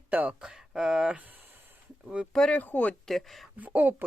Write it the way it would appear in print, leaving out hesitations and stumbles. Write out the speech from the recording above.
Так, переходьте в опис.